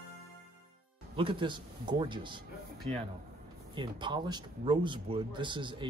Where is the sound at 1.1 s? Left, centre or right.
Centre.